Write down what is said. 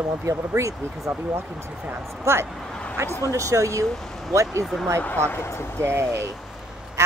I won't be able to breathe because I'll be walking too fast. But I just wanted to show you what is in my pocket today.